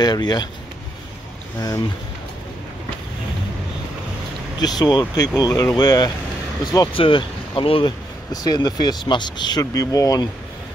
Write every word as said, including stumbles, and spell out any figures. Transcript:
Area. Um, just so people are aware, there's lots of, although they're saying the face masks should be worn.